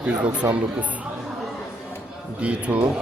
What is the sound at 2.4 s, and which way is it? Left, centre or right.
Speech, right.